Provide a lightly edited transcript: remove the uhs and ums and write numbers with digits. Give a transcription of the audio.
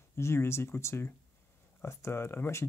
U is equal to a third. And we actually